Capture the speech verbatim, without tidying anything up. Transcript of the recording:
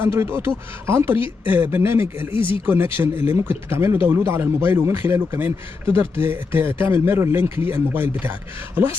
Android Auto عن طريق برنامج ال Easy Connection اللي ممكن تعمل له download على الموبايل، ومن خلاله كمان تقدر تعمل mirror link للموبايل بتاعك. هنلاحظ.